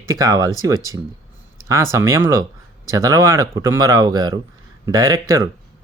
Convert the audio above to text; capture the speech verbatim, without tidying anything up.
కావాల్సి వచ్చింది. ఆ సమయంలో చదలవాడ కుటుంబరావు గారు డైరెక్టరు.